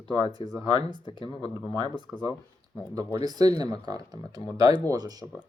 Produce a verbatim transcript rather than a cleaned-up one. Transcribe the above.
Ситуації загальні з такими, от двома, я би сказав, ну, доволі сильними картами. Тому дай Боже, щоб.